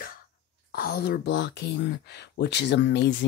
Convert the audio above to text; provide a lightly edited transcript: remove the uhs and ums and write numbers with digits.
Color blocking, which is amazing.